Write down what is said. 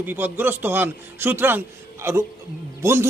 বিপদগ্রস্ত হন। সুতরাং বন্ধু।